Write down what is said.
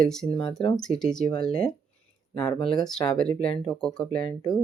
తెలిసింది మాత్రం సిటీజీ వల్లే. నార్మల్గా స్ట్రాబెర్రీ ప్లాంట్ ఒక్కొక్క ప్లాంటు.